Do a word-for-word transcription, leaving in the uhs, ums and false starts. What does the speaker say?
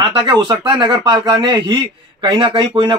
यहाँ तक हो सकता है नगर पालिका ने ही कहीं ना कहीं कोई ना।